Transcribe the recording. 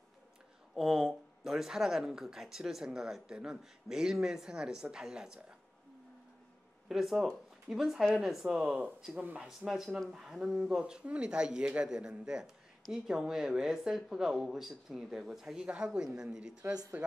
널 살아가는 그 가치를 생각할 때는 매일매일 생활에서 달라져요. 그래서 이번 사연에서 지금 말씀하시는 많은 거 충분히 다 이해가 되는데 이 경우에 왜 셀프가 overshooting이 되고 자기가 하고 있는 일이 트러스트가